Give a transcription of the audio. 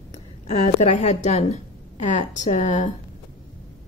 That I had done at